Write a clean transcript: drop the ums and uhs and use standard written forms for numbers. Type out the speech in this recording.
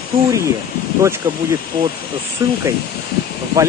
Турье. Точка будет под ссылкой. В